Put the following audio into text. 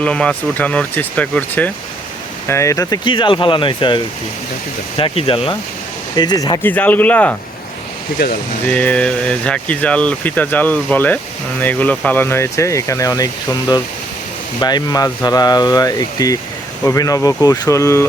মাছ উঠানোর চেষ্টা করছে। হ্যাঁ, এটাতে কি জাল ফালানো হয়েছে আর কি? ঝাঁকি জাল না? এই যে ঝাঁকি জালগুলা, যে ঝাঁকি জাল, ফিতা জাল বলে, এগুলো ফালানো হয়েছে। এখানে অনেক সুন্দর বাইম মাছ ধরার একটি অভিনব কৌশল।